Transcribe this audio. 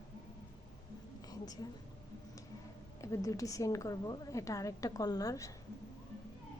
এই যে এবার দুটি চেন করব, এটা আরেকটা কর্নার।